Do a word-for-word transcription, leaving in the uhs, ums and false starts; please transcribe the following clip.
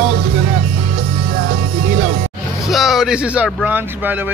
So this is our brunch, by the way.